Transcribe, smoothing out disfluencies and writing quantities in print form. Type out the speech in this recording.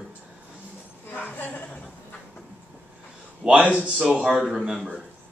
Why is it so hard to remember?